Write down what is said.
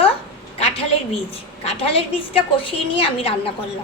কাঁঠালের বীজ, কাঁঠালের বীজটা কষিয়ে নিয়ে আমি রান্না করলাম।